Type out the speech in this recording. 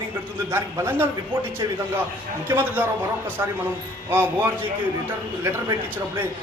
పెడుతుంది. దానికి బలంగా రిపోర్ట్ ఇచ్చే విధంగా ముఖ్యమంత్రి ద్వారా మరొకసారి మనం ఓఆర్జీకి లెటర్ పెట్టించినప్పుడే.